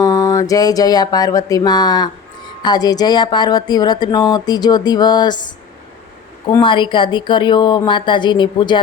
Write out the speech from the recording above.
જય જયા પાર્વતી માં. આજે જયા પાર્વતી વ્રતનો ત્રીજો દિવસ. કુમારિકા દીકરીઓ માતાજીની પૂજા.